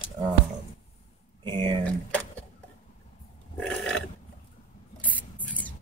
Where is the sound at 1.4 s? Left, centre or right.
Centre.